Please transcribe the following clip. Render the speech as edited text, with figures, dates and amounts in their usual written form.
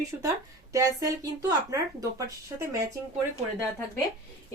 সুতার ট্যাসেল কিন্তু আপনার দোপাট্টার সাথে ম্যাচিং করে করে দেওয়া থাকবে।